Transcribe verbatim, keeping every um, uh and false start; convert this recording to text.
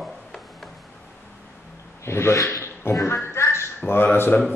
On peut pas. On peut... Voilà, c'est la.